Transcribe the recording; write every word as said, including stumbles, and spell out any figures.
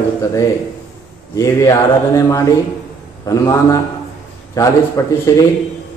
ಆಗುತ್ತದೆ. ದೇವಿಯ ಆರಾಧನೆ ಮಾಡಿ, ಹನುಮಾನ ಚಾಲೀಸ್ ಪಠಿಸಿರಿ.